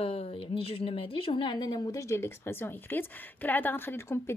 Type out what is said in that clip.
يعني جوج نماذج، وهنا عندنا نموذج ديال l'expression écrite. كالعادة غنخلي لكم.